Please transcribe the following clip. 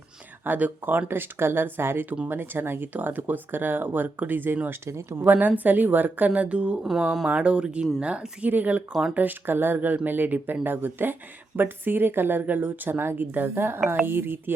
ಅದು contrast colour sari ತುಂಬಾ ಚೆನ್ನಾಗಿತ್ತು. ಅದಕ್ಕೋಸ್ಕರ ವರ್ಕ್ ಡಿಸೈನು ಅಷ್ಟೇ. ತುಂಬ ಒಂದೊಂದ್ಸಲಿ ವರ್ಕ್ ಅನ್ನೋದು ಮಾಡೋರ್ಗಿನ್ನ ಸೀರೆಗಳ ಕಾಂಟ್ರಾಸ್ಟ್ ಕಲರ್ಗಳ ಮೇಲೆ ಡಿಪೆಂಡ್ ಆಗುತ್ತೆ. ಬಟ್ ಸೀರೆ ಕಲರ್ಗಳು ಚೆನ್ನಾಗಿದ್ದಾಗ ಈ ರೀತಿ.